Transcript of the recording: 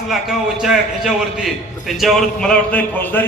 लाखाच्या ह्याच्यावरती त्यांच्यावर मला वाटतं फौजदारी.